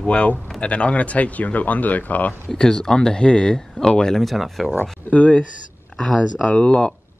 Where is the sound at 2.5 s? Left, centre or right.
Centre.